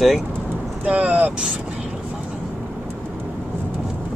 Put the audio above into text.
The.